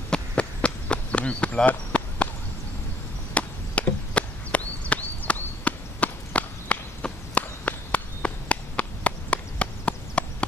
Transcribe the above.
Move the blood.